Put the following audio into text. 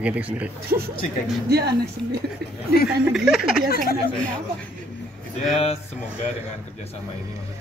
Ginting sendiri. Dia aneh sendiri. Ditanya gitu biasanya nanya apa? Ya semoga dengan kerjasama ini, maksudnya.